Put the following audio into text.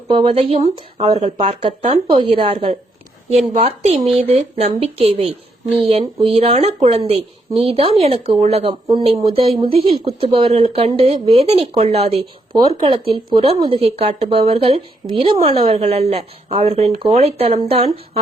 போவதையும் அவர்கள் பார்க்கத்தான் போகிறார்கள். என் வார்த்தை மீது நம்பிக்கை வை. நீ என் உயிரான குழந்தை. நீதான் எனக்கு உலகம். உன்னை முதுகில் குத்துபவர்கள் கண்டு வேதனை கொள்ளாதே. போர்க்களத்தில் புற முதுகை காட்டுபவர்கள் வீரமானவர்கள் அல்ல. அவர்களின் கோழைத்தனம்தான்.